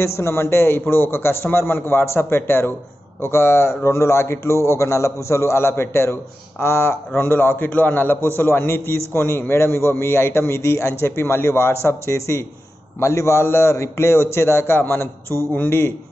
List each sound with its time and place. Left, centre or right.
0.0 s a man's voice: left